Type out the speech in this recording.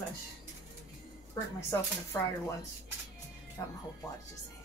Burnt myself in a fryer once. Got my whole body just.